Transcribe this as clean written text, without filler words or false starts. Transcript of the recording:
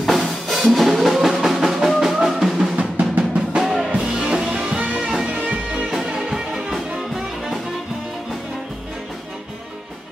(no speech)